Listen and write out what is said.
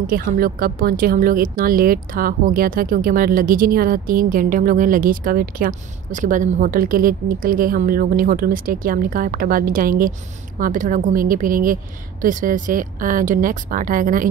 कि हम लोग कब पहुँचे। हम लोग इतना लेट था हो गया था क्योंकि हमारा लगेज ही नहीं आ रहा। 3 घंटे हम लोगों ने लगेज का वेट किया। उसके बाद हम होटल के लिए निकल गए। हम लोगों ने होटल में स्टे किया। हमने कहा एबटाबाद भी जाएंगे, वहाँ पे थोड़ा घूमेंगे फिरेंगे। तो इस वजह से जो नेक्स्ट पार्ट आएगा ना।